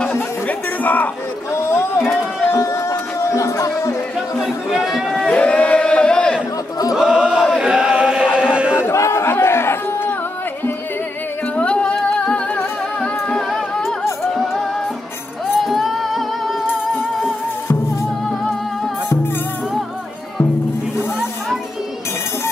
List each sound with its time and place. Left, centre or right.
0.0 s chatter: centre
1.5 s a sound: left
2.6 s music: left
4.7 s speech: centre
5.3 s a sound: centre
7.0 s chant: centre
8.4 s a sound: centre
8.8 s chatter: left
11.5 s music: centre
13.5 s music: centre